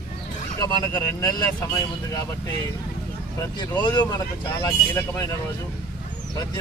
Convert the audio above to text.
ఇంకా మనకు 2 నెలల సమయం ఉంది కాబట్టి ప్రతిరోజు మనకు చాలా కీలకమైన రోజు. ప్రతి